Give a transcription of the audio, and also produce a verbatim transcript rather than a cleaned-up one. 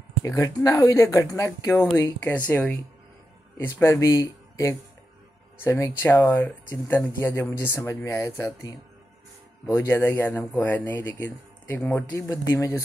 ये घटना हुई, लेकिन घटना क्यों हुई, कैसे हुई, इस पर भी एक समीक्षा और चिंतन किया जो मुझे समझ में आया। साथियों, बहुत ज़्यादा ज्ञान हमको है नहीं, लेकिन एक मोटी बुद्धि में जो।